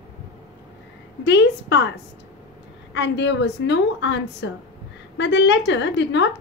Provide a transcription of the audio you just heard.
Days passed and there was no answer, but the letter did not